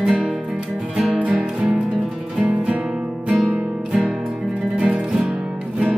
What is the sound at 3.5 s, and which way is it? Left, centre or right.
Music, centre.